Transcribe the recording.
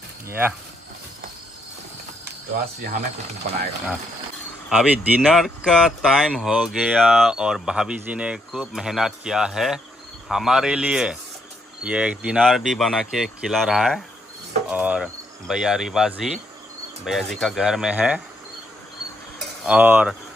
या। तो आज यहाँ में कुछ कुछ बनाएगा। हाँ। अभी डिनर का टाइम हो गया और भाभी जी ने खूब मेहनत किया है हमारे लिए। ये एक डिनर भी बना के खिला रहा है। और भैया रिवा जी, भैया जी का घर में है। और।